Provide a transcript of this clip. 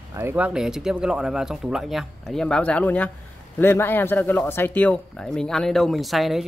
Đấy, các bác để trực tiếp cái lọ này vào trong tủ lạnh nha. Đấy, em báo giá luôn nhá. Lên mã em sẽ là cái lọ xay tiêu. Đấy, mình ăn đến đâu mình xay đấy.